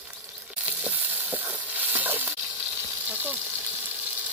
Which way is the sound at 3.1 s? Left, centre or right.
Right.